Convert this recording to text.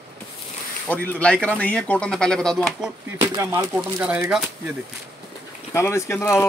और लाइक्रा नहीं है, कॉटन है, पहले बता दूं आपको, 3 फीट का माल कॉटन का रहेगा। ये देखिए कलर इसके अंदर।